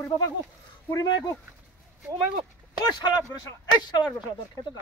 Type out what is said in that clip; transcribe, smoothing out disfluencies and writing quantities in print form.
ওরে বাবা গো, ওরে মা গো, ও মাই গো, ও শালা করে শালা, এই শালার গো শালা, তোর খেত।